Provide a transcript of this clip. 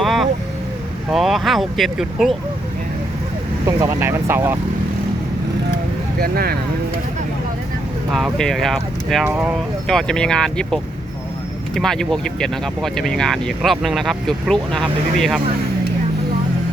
อ๋อ5 6 7จุดพลุ ตรงกับวันไหนวันเสาร์อ่ะ เดือนหน้านะไม่รู้ว่า โอเคครับแล้วก็จะมีงาน26 25 26 27นะครับก็จะมีงานอีกรอบหนึ่งนะครับ จุดพลุนะครับพี่ๆครับ